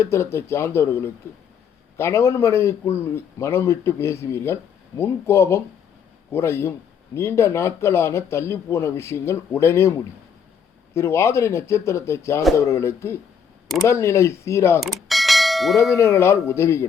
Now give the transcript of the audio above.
நட்சத்திரத்தை சார்ந்தவர்களுக்கு கணவன் மனைவிக்குள் மனம் விட்டு பேசுவீர்கள். முன்கோபம் குறையும். நீண்ட நாட்களான தள்ளி போன விஷயங்கள் உடனே முடியும். திருவாதிரை நட்சத்திரத்தை சார்ந்தவர்களுக்கு உடல்நிலை சீராகும். உறவினர்களால் உதவி.